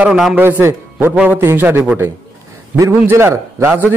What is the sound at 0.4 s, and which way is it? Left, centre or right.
A man's voice, right.